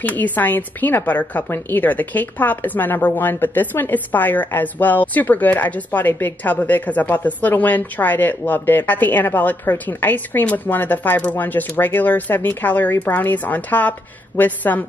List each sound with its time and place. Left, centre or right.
0.0 s a woman's voice: left